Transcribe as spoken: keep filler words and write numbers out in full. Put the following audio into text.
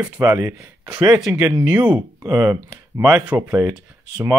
Rift Valley, creating a new uh, microplate.